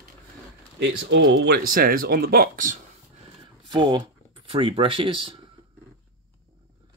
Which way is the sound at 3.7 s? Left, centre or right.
Centre.